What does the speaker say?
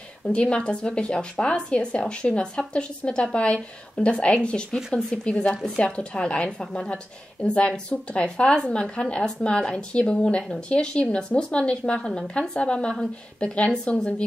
Und dem macht das wirklich auch Spaß. Hier ist ja auch schön was Haptisches mit dabei. Und das eigentliche Spielprinzip, wie gesagt, ist ja auch total einfach. Man hat in seinem Zug drei Phasen. Man kann erstmal einen Tierbewohner hin und her schieben. Das muss man nicht machen, man kann es aber machen. Begrenzungen sind, wie